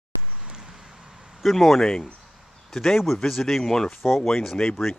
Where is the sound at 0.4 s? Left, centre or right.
Centre.